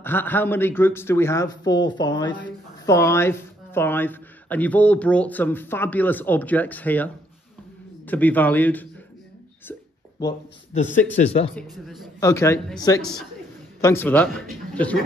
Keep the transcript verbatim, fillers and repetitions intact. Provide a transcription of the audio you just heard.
How, how many groups do we have? Four, five, five, five. And you've all brought some fabulous objects here to be valued. What? There's six, is there? Six of us. Okay, six. Thanks for that. Just.